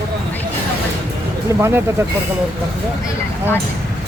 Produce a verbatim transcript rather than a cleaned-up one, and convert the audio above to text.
I T company. ಇಲ್ಲಿ ಮಾನ್ಯತಾ tech ಪಾರ್ಕಲ್ಲಿ work ಮಾಡ್ತೀರಾ? ಇಲ್ಲ. ಹಾಂ.